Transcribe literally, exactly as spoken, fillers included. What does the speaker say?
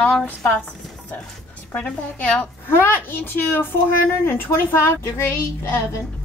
All our spices and stuff. Spread them back out. Right into a four hundred twenty-five degree oven.